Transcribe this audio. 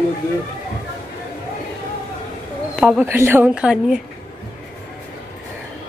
पापा का लौंग खानी है।